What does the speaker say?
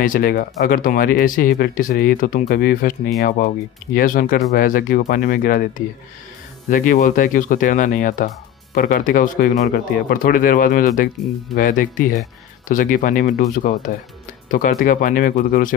नहीं चलेगा, अगर तुम्हारी ऐसी ही प्रैक्टिस रही तो तुम कभी भी फर्स्ट नहीं आ पाओगी। यह सुनकर वह जग्गी को पानी में गिरा देती है। जग्गी बोलता है कि उसको तैरना नहीं आता, पर कार्तिका उसको इग्नोर करती है। पर थोड़ी देर बाद में जब वह देखती है तो जग्गी पानी में डूब चुका होता है। तो कार्तिका पानी में कूदकर उसे